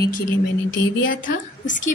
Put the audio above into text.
के लिए मैंने दे दिया था। उसके।